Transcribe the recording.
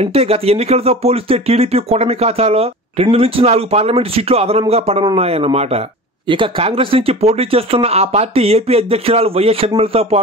అంటే గత ఎన్నికలతో పోలిస్తే టీడీపీ కూటమి ఖాతాలో 2 నుంచి 4 పార్లమెంటు సీట్లు అదనంగా పడనున్నాయన్నమాట. ఇక కాంగ్రెస్ నుంచి పోటీ చేస్తున్న ఆ పార్టీ ఏపీ అధ్యక్షురాలు వైఎస్ షర్మిలతో పాటు.